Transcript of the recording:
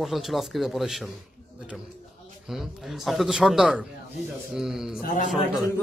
ছিল আজকের অপারেশন এটা। আপনি তো সর্দার। সর্দার।